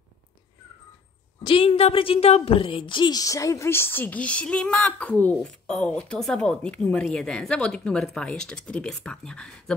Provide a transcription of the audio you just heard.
Dzień dobry, dzień dobry. Dzisiaj wyścigi ślimaków. O, to zawodnik numer 1, zawodnik numer 2 jeszcze w trybie spania.